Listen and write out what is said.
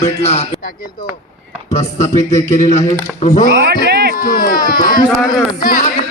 भेटला. प्रस्थापित केलेला आहे. हो, बाबू.